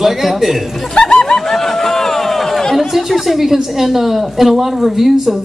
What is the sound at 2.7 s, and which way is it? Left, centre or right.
A woman's voice, centre.